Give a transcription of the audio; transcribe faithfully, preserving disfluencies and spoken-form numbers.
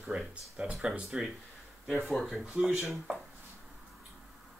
Grades. That's premise three. Therefore, conclusion.